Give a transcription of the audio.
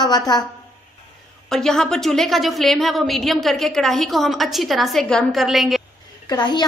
हुआ था। और यहाँ पर चूल्हे का जो फ्लेम है वो मीडियम करके कढ़ाई को हम अच्छी तरह से गर्म कर लेंगे। कढ़ाई।